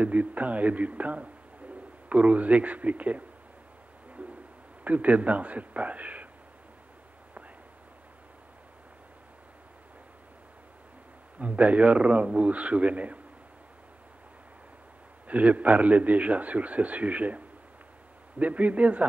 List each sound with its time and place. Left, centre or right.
0.0 s a man's voice: right
4.2 s a sound: right
4.8 s a man's voice: right
11.3 s a man's voice: right
15.2 s a man's voice: right
18.4 s a man's voice: right